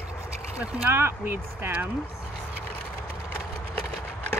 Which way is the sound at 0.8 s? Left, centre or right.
Right.